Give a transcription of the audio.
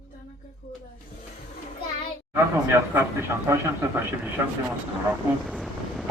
Nazwą miasta w 1888 roku.